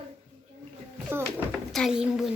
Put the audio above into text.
Talimbun.